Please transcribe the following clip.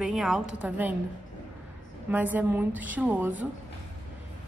Bem alto, tá vendo? Mas é muito estiloso.